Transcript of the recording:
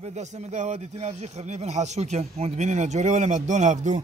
Vê destê min de hewa dîtîn ev jî xirnî bin hesûk in. Hûn dibînîne corê wele me didon hevdû.